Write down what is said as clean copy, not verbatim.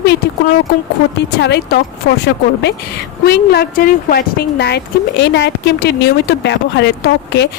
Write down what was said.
এটি কোনো রকম ক্ষতি ছাড়াই ত্বক ফর্সা করবে। Queen luxury whitening night cream, এই নাইট ক্রিমটি নিয়মিত ব্যবহারে ত্বককে